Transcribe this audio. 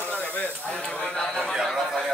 Otra vez.